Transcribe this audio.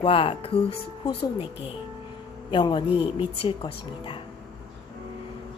그 후손에게 영원히 미칠 것입니다.